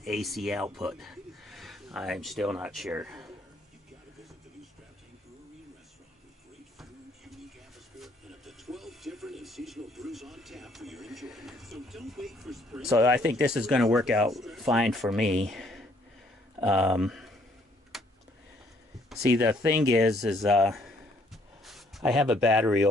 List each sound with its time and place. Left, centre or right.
0.0 s speech: centre
6.8 s music: centre
12.9 s speech: centre
15.2 s speech: right
15.5 s a sound: centre
16.6 s speech: centre
17.9 s vehicle: centre
19.0 s speech: centre
21.3 s a sound: centre